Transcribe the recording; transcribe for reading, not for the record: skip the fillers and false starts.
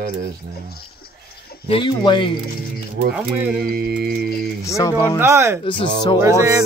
That is now. Yeah, you wait. Rookie. So bonus. This is so awesome.